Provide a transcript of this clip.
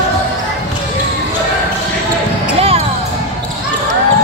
Yeah.